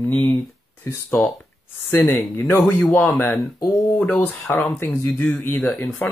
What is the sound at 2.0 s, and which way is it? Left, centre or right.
Speech, left.